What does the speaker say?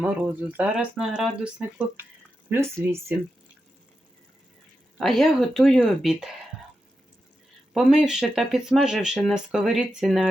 Морозу. Зараз на градуснику плюс 8. А я готую обід. Помивши та підсмаживши на сковорідці на